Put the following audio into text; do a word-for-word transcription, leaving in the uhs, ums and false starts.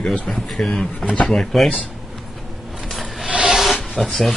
Goes back uh, in its right place. That said,